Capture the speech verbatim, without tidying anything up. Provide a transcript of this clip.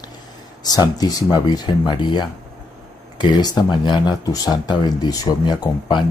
Santísima Virgen María, que esta mañana tu santa bendición me acompañe.